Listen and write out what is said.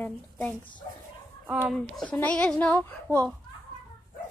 And thanks. So now you guys know, well,